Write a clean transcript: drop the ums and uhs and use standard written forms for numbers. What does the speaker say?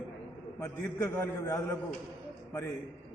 మరి దీర్ఘకాలిక వ్యాధులకు మరి.